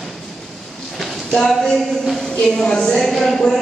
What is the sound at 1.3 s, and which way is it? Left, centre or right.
Speech, centre.